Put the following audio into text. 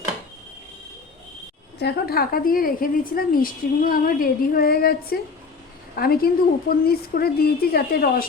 দেখো ঢাকা দিয়ে রেখে দিয়েছিলাম, মিষ্টিগুলো আমার রেডি হয়ে গেছে। আমি কিন্তু উপর নিচ করে দিয়েছি যাতে রস।